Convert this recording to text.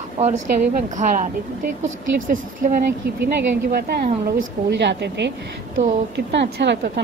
और उसके अभी मैं घर आ रही थी, तो कुछ क्लिप्स इसलिए मैंने की थी ना, क्योंकि पता है हम लोग स्कूल जाते थे तो कितना अच्छा लगता था।